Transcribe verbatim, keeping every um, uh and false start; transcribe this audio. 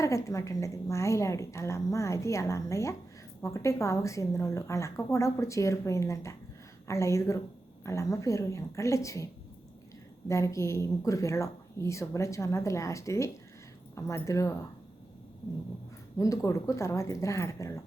కత్తిమట్టండి అది మాయలాడి. వాళ్ళ అమ్మ అది వాళ్ళ అన్నయ్య ఒకటే కోవకు చెందిన వాళ్ళు. వాళ్ళ అక్క కూడా ఇప్పుడు చేరిపోయిందంట. వాళ్ళ ఐదుగురు. వాళ్ళ అమ్మ పేరు వెంకటలక్ష్మి. దానికి ముగ్గురు పిల్లలు. ఈ సుబ్బలక్ష్మి అన్నది లాస్ట్ది, ఆ మధ్యలో ముందు కొడుకు, తర్వాత ఇద్దరు ఆడపిల్లలు.